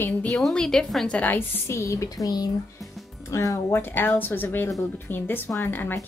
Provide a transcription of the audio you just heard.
The only difference that I see between what else was available between this one and my